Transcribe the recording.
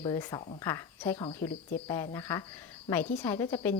เบอร์ 2 ค่ะ ใช้ของ Tulip Japan นะคะ ไหมที่ใช้ก็จะเป็น